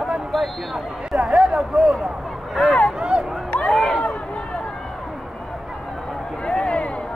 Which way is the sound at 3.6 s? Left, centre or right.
Centre.